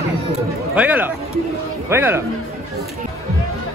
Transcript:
হয়ে গেল, হয়ে গেল।